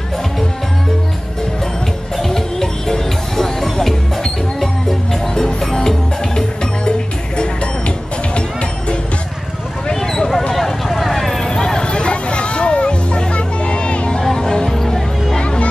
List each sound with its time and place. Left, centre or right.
2.1 s music: centre
9.9 s a sound: centre
11.4 s a sound: centre
11.8 s music: left
14.2 s music: centre
14.7 s music: centre